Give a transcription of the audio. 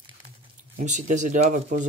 Musíte si dávat pozor.